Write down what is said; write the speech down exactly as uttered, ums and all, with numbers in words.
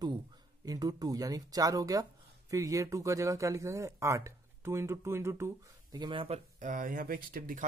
Two into two यानी चार हो गया। फिर ये टू का जगह क्या लिख सकते हैं, आठ, two into two into two. देखिए मैं यहाँ पर यहाँ पे एक स्टेप दिखा।